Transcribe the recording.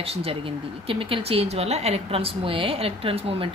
జరిగింది. Chemical change వల్ల electrons move అయ్యాయి. Electrons movement.